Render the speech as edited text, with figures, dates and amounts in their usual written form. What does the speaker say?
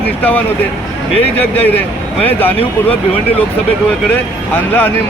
निष्ठावान होते, हेही जग जाहीर आहे. म्हणजे जाणीवपूर्वक भिवंडी लोकसभेकडे आणलं आणि.